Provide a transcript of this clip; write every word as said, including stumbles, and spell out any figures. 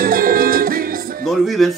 No olviden.